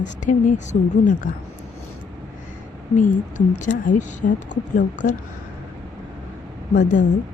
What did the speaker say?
ठेवणे सोडू नका. मी तुमच्या आयुष्यात खूप लवकर बदल.